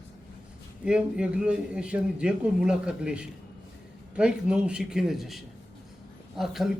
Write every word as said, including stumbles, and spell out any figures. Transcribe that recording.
એમ agro એશિયાની જે કોઈ મુલાકાત લેશે, કંઈક નવું શીખીને જશે. આ ખાલી.